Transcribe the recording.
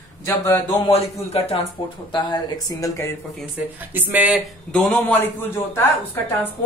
जब दो मॉलिक्यूल का ट्रांसपोर्ट होता है एक single carrier protein से, इसमें दोनों मॉलिक्यूल जो होता है उसका ट्रांसपोर्ट।